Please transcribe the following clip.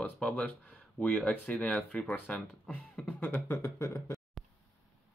Was published, we exceeding at 3%.